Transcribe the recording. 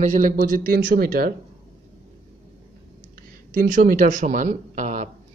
এসে লিখবো যে 300 মিটার, 300 মিটার সমান।